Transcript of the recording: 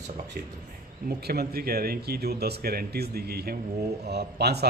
सभा क्षेत्र में। मुख्यमंत्री कह रहे हैं कि जो 10 गारंटीज दी गई हैं वो 5 साल।